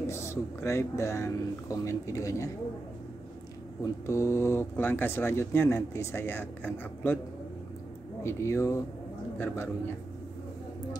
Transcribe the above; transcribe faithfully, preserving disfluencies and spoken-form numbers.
Subscribe dan komen videonya. Untuk langkah selanjutnya nanti saya akan upload video terbarunya.